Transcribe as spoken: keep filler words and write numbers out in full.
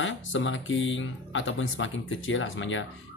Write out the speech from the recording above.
Semakin ataupun semakin kecil lah sebenarnya.